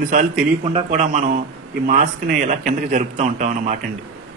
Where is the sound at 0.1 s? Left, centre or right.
Right.